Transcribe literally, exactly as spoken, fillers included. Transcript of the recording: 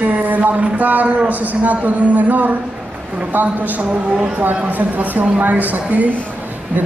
Lamentar o asesinato dun menor, polo tanto xa houbo outra concentración máis aquí. De.